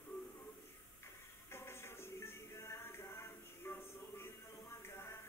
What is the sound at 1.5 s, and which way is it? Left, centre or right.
Music, left.